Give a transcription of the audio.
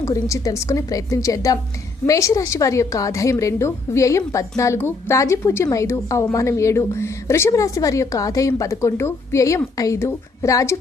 గురించి తెలుసుకునే ప్రయత్నం చేద్దాం. మేషరాశి వారి యొక్క ఆదాయం 2, వ్యయం 14, రాజపూజ్యం 5, అవమానం 7. వృషభ రాశి వారి యొక్క ఆదాయం 11, వ్యయం 5, రాజ